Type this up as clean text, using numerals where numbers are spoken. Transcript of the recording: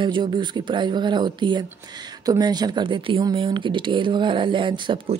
जो भी उसकी प्राइस वगैरह होती है तो मेंशन कर देती हूँ मैं उनकी डिटेल वगैरह, लेंथ सब कुछ।